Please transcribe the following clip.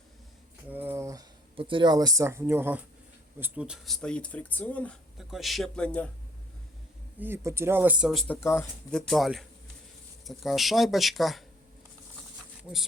Потерялася в нього, ось тут стоїть фрикціон, таке щеплення. І потерялася ось така деталь. Така шайбочка. Ось.